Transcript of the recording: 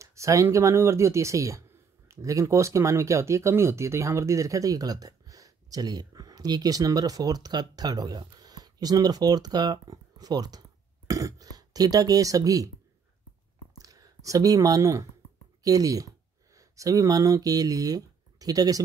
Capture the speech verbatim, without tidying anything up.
Sign के मान में वृद्धि होती है, सही है, लेकिन कोस के मान में क्या होती है, कमी होती है, तो यहाँ वृद्धि दे रखा है तो ये गलत है। चलिए ये question number fourth का थर्ड हो गया। Question number fourth का फोर्थ, थीटा के सभी सभी मानों के लिए सभी मानों के लिए थीटा के सभी।